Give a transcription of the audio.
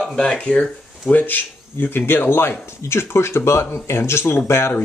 Back here, which you can get a light. You just push the button and just a little battery.